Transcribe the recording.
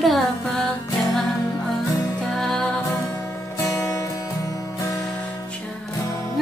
Dapatkan engkau.